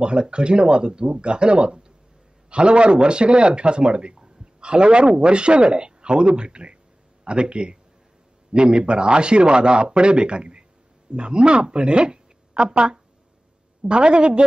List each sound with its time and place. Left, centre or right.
0.0 s a man's voice: right